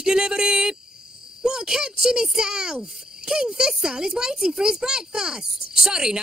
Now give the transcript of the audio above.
Delivery! What kept you, Mr. Elf? King Thistle is waiting for his breakfast. Sorry.